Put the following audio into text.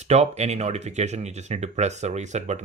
Stop any notification, you just need to press the reset button.